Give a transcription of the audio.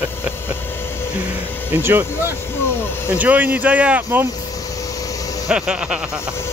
Enjoying your day out, Mum.